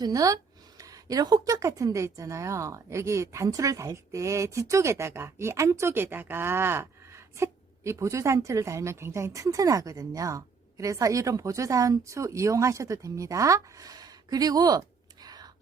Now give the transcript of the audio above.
이런 혹격 같은 데 있잖아요. 여기 단추를 달 때 뒤쪽에다가 이 안쪽에다가 이 보조단추를 달면 굉장히 튼튼하거든요. 그래서 이런 보조단추 이용하셔도 됩니다. 그리고